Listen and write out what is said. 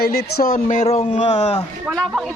Litson, merong Wala pang.